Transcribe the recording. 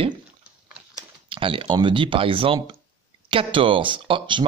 Allez, on me dit par exemple 14. Oh, je